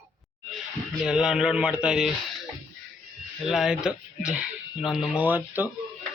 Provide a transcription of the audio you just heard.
ನೋಡಿ, ಎಲ್ಲ ಅನ್ಲೋಡ್ ಮಾಡ್ತಾ ಇದೀವಿ. ಎಲ್ಲ ಆಯಿತು. ಇನ್ನೊಂದು 30.